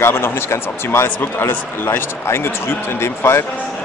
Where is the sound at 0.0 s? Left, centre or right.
Left.